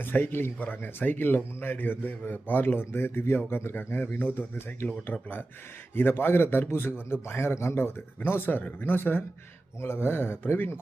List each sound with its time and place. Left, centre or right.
0.0 s speech: left
5.9 s speech: left